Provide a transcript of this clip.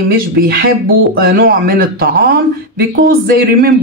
مش بيحبوا نوع من الطعام because they remember.